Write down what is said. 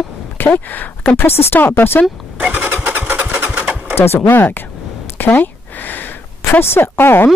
Okay, I can press the start button. Doesn't work. Okay, press it on.